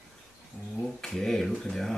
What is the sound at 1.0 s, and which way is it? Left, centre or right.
Speech, centre.